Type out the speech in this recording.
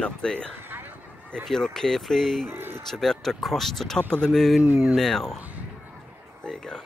Up there. If you look carefully, it's about to cross the top of the moon now. There you go.